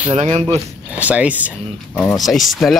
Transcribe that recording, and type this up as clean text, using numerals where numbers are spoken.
Na lang yan, boss. Size? Oh, size na lang.